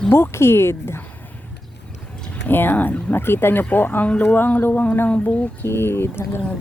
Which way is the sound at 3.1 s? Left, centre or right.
Left.